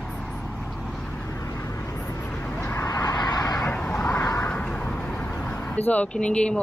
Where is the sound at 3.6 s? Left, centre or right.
Left.